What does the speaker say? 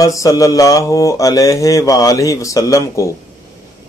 सल्लल्लाहु अलैहि वसल्लम को।